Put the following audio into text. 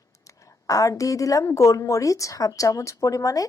আর দিয়ে দিলাম গোলমরিচ হাফ চামচ পরিমাণে।